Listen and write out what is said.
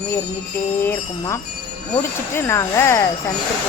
எரிஞ்சிக்கிட்டே இருக்குமா. முடிச்சுட்டு நாங்கள் சனி.